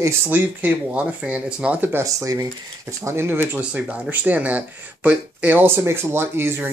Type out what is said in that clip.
A sleeve cable on a fan. It's not the best sleeving. It's not individually sleeved, I understand that, but it also makes it a lot easier.